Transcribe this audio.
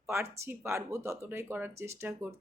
পারছি, পারবো ততটাই করার চেষ্টা করছি।